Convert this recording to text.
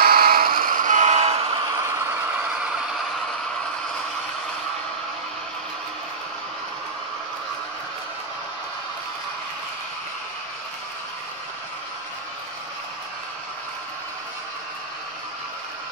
(no speech)